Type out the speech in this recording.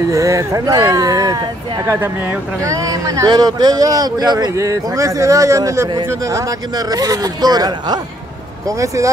Belleza, una belleza. Acá también hay otra belleza. Pero usted ya, una belleza, con esa edad ya no le funciona la máquina reproductora. ¿Ah? Con esa edad.